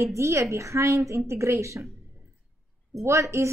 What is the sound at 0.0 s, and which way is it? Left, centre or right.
A woman's voice, right.